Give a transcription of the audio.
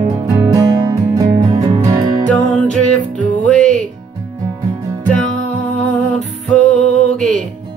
Don't drift away, don't forget.